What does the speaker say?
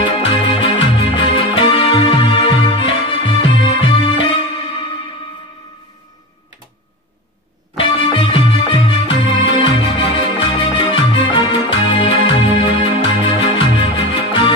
(no speech)